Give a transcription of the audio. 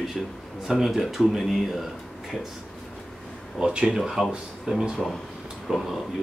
Sometimes there are too many cats, or change of house. That means from you.